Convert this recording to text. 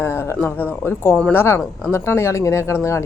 നടക്കുന്നത്. ഒരു കോമണറാണ്. എന്നിട്ടാണ് ഇയാൾ ഇങ്ങനെ കിടന്ന്.